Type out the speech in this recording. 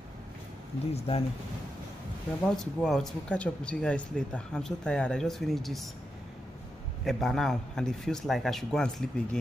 This is Danny. We're about to go out. We'll catch up with you guys later. I'm so tired. I just finished this eba now and it feels like I should go and sleep again.